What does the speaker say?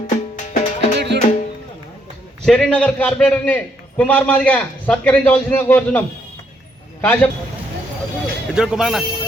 షరీన్ నగర్ కార్పొరేటర్ని కుమార్ మాదిగా సత్కరించవలసిందిగా కోరుతున్నాం. కాశ కుమార్.